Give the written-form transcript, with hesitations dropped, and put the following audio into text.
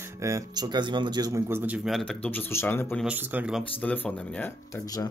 Przy okazji mam nadzieję, że mój głos będzie w miarę tak dobrze słyszalny, ponieważ wszystko nagrywam po prostu telefonem, nie? Także.